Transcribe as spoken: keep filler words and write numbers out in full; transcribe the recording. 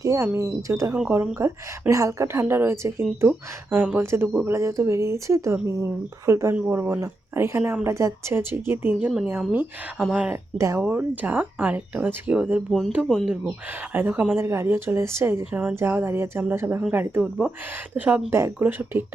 আমি যেহেতু এখন গরমকাল, মানে হালকা ঠান্ডা রয়েছে, কিন্তু বলছে দুপুরবেলা যেহেতু বেরিয়েছি তো আমি ফুল প্যান্ট পরবো না। আর এখানে আমরা যাচ্ছি হচ্ছে গিয়ে তিনজন, মানে আমি, আমার দেওর, যা, আর একটা হচ্ছে কি ওদের বন্ধু, বন্ধুর বউ। আর দেখো আমাদের গাড়িও চলে এসেছে, এই যেখানে আমার যাও দাঁড়িয়ে আছে, আমরা সব এখন গাড়িতে উঠবো। তো সব ব্যাগগুলো সব ঠিকঠাক।